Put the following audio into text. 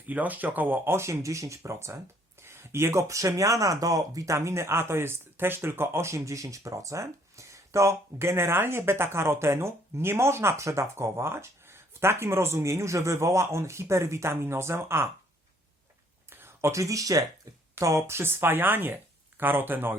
W ilości około 8-10% i jego przemiana do witaminy A to jest też tylko 8-10%, to generalnie beta-karotenu nie można przedawkować w takim rozumieniu, że wywoła on hiperwitaminozę A. Oczywiście to przyswajanie karotenoidów.